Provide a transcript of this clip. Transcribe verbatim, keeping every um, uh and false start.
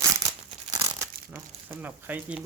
เนาะสำหรับใครที่